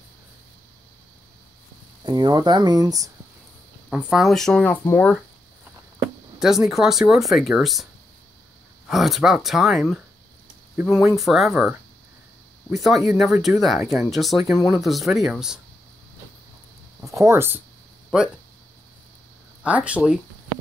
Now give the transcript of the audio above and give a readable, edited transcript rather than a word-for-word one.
And you know what that means? I'm finally showing off more Disney Crossy Road figures. Oh, it's about time. We've been waiting forever. We thought you'd never do that again, just like in one of those videos. Of course. But actually,